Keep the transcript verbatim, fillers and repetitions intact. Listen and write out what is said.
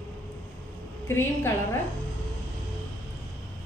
Cream colour.